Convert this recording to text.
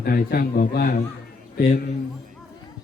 นายช่างบอกว่าเป็น